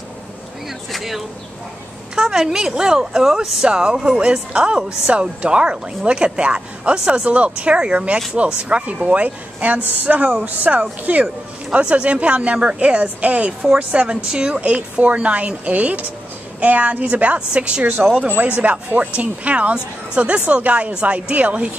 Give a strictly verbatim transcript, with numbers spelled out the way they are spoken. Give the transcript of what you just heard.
You gotta sit down. Come and meet little Oso, who is oh so darling. Look at that. Oso's a little terrier mix, little scruffy boy, and so, so cute. Oso's impound number is A four seven two eight four nine eight, and he's about six years old and weighs about fourteen pounds. So this little guy is ideal. He